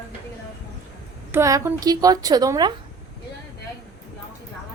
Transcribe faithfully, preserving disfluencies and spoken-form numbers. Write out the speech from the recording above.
তো এখন কি করছো তোমরা?